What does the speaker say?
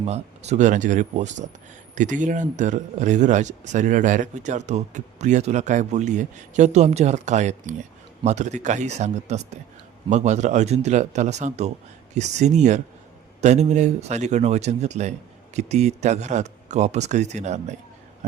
सुभेदारांच्या घरी पोहोचतात. तिथे गेल्यानंतर रविराज सायलीला डायरेक्ट विचारतो की प्रिया तुला काय बोलली आहे किंवा तू आमच्या घरात का येत नाही आहे? मात्र ती काही सांगत नसते. मग मात्र अर्जुन त्याला सांगतो की सिनियर तन्वीने सायलीकडनं वचन घेतलं आहे की ती त्या घरात वापस कधीच येणार नाही.